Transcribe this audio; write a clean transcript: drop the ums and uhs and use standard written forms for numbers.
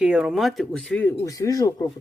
Аромати у свіжого кропу.